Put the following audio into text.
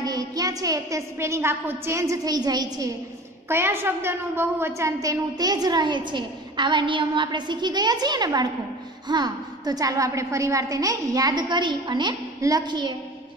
ક્યાં છે તે સ્પેલિંગ આખો ચેન્જ થઈ જાય છે. કયા શબ્દનું બહુવચન તેનું તે જ રહે છે. આવા નિયમો આપણે શીખી ગયા છીએ ને બાળકો? હા, તો ચાલો આપણે ફરીવાર તેને યાદ કરી અને લખીએ.